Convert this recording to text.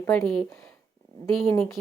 భయపడి దీనికి.